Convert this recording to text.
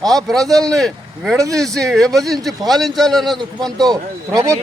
ఆ ప్రజల్ని విడదీసి విభజించి పాలించాలన్న దృక్పథంతో ప్రభుత్వం.